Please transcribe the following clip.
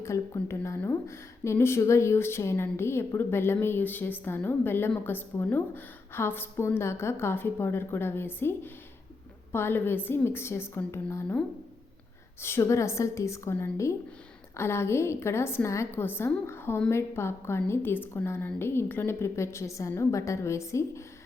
కలుపుకుంటున్నాను. నేను sugar use చేయనండి, ఎప్పుడు బెల్లమే యూస్ చేస్తాను. బెల్లం ఒక spoon, half spoon దాకా కాఫీ పౌడర్ కూడా వేసి పాలు వేసి మిక్స్ చేసుకుంటున్నాను. షుగర్ అస్సలు తీసుకోనండి. అలాగే ఇక్కడ స్నాక్ కోసం హోమ్ మేడ్ పాప్కార్న్ని తీసుకున్నానండి. ఇంట్లోనే ప్రిపేర్ చేశాను బటర్ వేసి.